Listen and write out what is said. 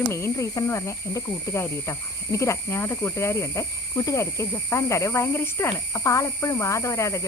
Main reason എന്ന് പറഞ്ഞാൽ എന്റെ കൂട്ടുകാരി കേട്ടോ. എനിക്കൊരു അജ്ഞാത കൂട്ടുകാരിയുണ്ട്. കൂട്ടുകാരിക്ക് ജപ്പാൻകാരെ ഭയങ്കര ഇഷ്ടമാണ്. അപ്പോൾ ആളെപ്പോഴും വാതോരാതെ.